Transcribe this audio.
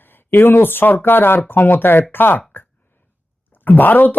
ইউনূস সরকার আর ক্ষমতায় থাক। ভারত।